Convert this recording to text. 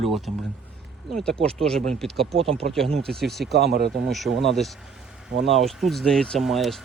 Блін. Ну і також теж, блін, під капотом протягнути ці всі камери, тому що вона ось тут, здається, має.